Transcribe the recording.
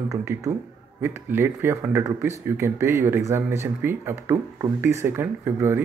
2022 with late fee of 100 rupees. You can pay your examination fee up to 22nd February.